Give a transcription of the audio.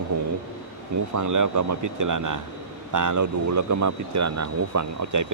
หู หูฟังแล้วก็มาพิจารณา ตาเราดูแล้วก็มาพิจารณา หูฟังเอาใจไป